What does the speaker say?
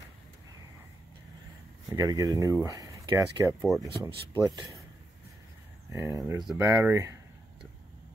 I got to get a new gas cap for it. This one's split. And there's the battery.